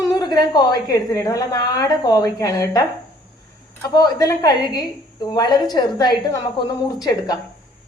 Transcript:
300 gram കോവയ്ക്ക എടുത്തിട്ടുണ്ട്. നല്ല നാടൻ കോവയ്ക്കാണ് കേട്ടോ. അപ്പോൾ ഇതെല്ലാം കഴുകി വളരെ ചെറുതായിട്ട് നമുക്കൊന്ന് മുറിച്ചെടുക്കാം.